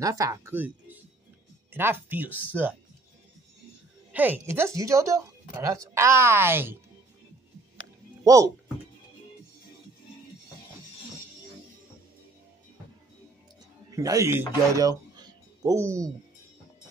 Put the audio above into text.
I found clues. And I feel sick. Hey, is this you, JoJo? No, that's I. Whoa. Now you, JoJo. Whoa.